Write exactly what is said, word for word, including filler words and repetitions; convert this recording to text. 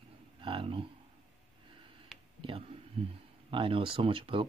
I don't know. Yeah, I know so much about.